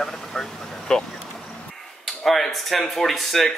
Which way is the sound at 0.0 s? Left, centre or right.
Centre.